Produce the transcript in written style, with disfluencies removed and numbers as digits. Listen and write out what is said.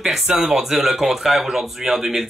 Personne va dire le contraire aujourd'hui en 2010.